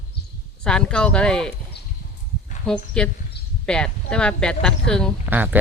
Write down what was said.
ศาลเก่าก็ได้678แต่ว่า8ตัดครึ่ง